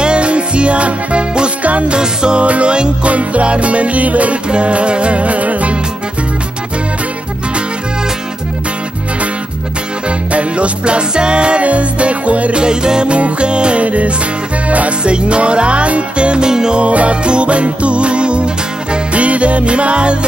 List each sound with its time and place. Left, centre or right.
0.0 s music: right
2.0 s music: right
10.0 s music: right
12.6 s music: right
16.8 s music: right